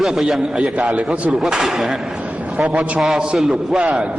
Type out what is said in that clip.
รื่องไปยังอัยการเลยเขาสรุปว่าผิดนะฮะปปชสรุปว่า